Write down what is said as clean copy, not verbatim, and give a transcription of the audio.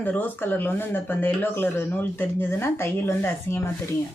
இந்த ரோஸ் கலரில் வந்து இந்த எல்லோ கலர் நூல் தெரிஞ்சதுன்னா தையல் வந்து அசிங்கமாக தெரியும்.